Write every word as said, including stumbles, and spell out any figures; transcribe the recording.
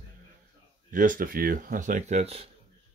Just a few. I think that's